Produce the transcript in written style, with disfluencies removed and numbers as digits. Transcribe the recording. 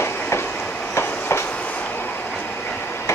(no speech)